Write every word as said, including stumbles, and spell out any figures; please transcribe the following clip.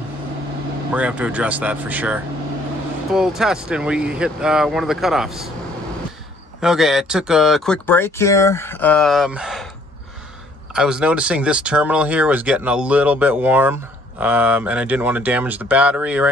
We're gonna have to address that for sure. Full test, and we hit uh, one of the cutoffs. Okay, I took a quick break here. Um, I was noticing this terminal here was getting a little bit warm, um, and I didn't want to damage the battery or